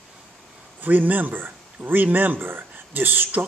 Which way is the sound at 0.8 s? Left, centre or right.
Right.